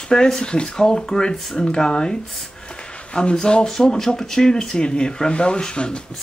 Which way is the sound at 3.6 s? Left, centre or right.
Centre.